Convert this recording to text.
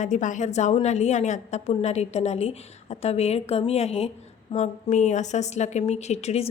आधी बाहेर जाऊन आली आणि आत्ता पुन्हा रिटर्न आली. आता वेळ कमी आहे, मग मी असं असलं की मी खिचडीच.